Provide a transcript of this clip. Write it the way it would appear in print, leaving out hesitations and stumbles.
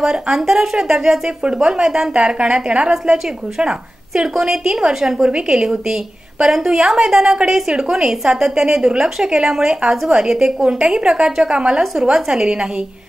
आंतरराष्ट्रीय दर्जाचे फुटबॉल मैदान तयार करण्यात येणार असल्याची घोषणा सिडकोने 3 वर्षांपूर्वी केली होती. परंतु या मैदानाकडे सिडकोने सातत्याने दुर्लक्ष केल्यामुळे आजवर येथे कोणत्याही प्रकारच्या कामाला सुरुवात झालेली नाही.